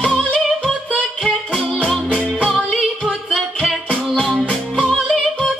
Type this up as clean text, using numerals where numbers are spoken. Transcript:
Polly put the kettle on, Polly put the kettle on, Polly put